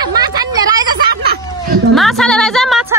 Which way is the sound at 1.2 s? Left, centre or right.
Right.